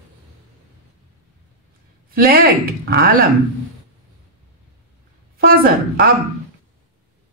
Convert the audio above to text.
Flag علم. Father أب.